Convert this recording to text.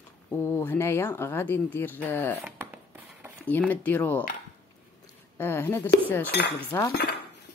وهنايا غادي ندير يما ديروا هنا درت شوية البزار.